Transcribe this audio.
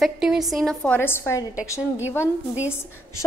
Effectiveness in a forest fire detection. Given this.